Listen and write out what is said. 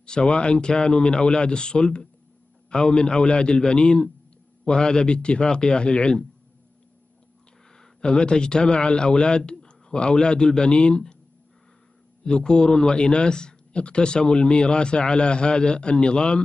سواء كانوا من أولاد الصلب أو من أولاد البنين، وهذا باتفاق أهل العلم. فمتى اجتمع الأولاد وأولاد البنين ذكور وإناث اقتسموا الميراث على هذا النظام.